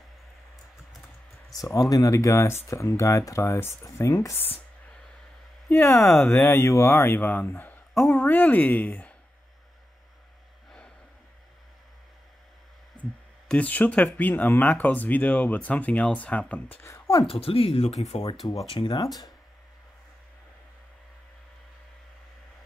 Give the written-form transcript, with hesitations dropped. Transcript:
So Ordinary Geist and Guide Rice thinks. Yeah, there you are, Ivan. Oh, really? This should have been a Macos video, but something else happened. Oh, I'm totally looking forward to watching that.